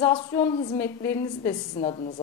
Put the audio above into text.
Hizmetlerinizi de sizin adınıza.